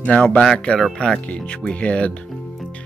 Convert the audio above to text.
Now back at our package, we had